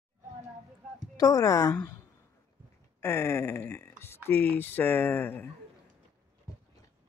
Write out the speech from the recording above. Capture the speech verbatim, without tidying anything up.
Τώρα, ε, στις ε,